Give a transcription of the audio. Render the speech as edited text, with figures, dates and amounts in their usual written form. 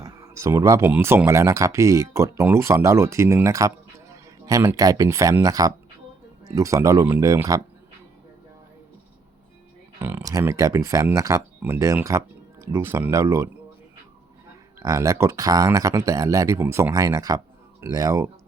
สมมุติว่าผมส่งมาแล้วนะครับ พี่กดตรงลูกศรดาวน์โหลดทีนึงนะครับ ให้มันกลายเป็นแฟ้มนะครับ ลูกศรดาวน์โหลดเหมือนเดิมครับ ให้มันกลายเป็นแฟ้มนะครับ เหมือนเดิมครับ ลูกศรดาวน์โหลด และกดค้างนะครับ ตั้งแต่อันแรกที่ผมส่งให้นะครับ แล้ว